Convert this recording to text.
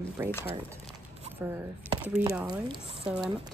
Braveheart for $3. So I'm up